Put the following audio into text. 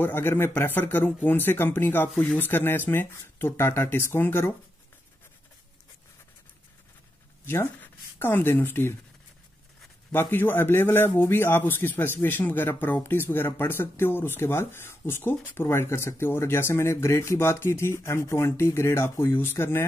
और अगर मैं प्रेफर करूं कौन से कंपनी का आपको यूज करना है इसमें, तो टाटा टिस्कॉन करो या कामधेनु स्टील। बाकी जो अवेलेबल है वो भी आप उसकी स्पेसिफिकेशन वगैरह, प्रॉपर्टीज वगैरह पढ़ सकते हो और उसके बाद उसको प्रोवाइड कर सकते हो। और जैसे मैंने ग्रेड की बात की थी, M20 grade आपको यूज करना है।